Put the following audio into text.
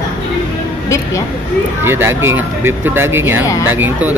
Beef ya? Iya daging, beef itu daging ya. Iya. Daging itu.